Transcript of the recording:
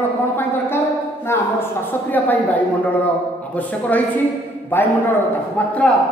କ'ଣ ପାଇଁ ଦରକାର ନା ଆମର ଶ୍ୱାସକ୍ରିୟା ପାଇଁ ବାୟୁମଣ୍ଡଳର ଆବଶ୍ୟକ ରହିଛି। ବାୟୁମଣ୍ଡଳର ତାପମାତ୍ରା।